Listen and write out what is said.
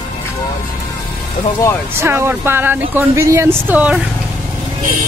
Sagor Para ni convenience store.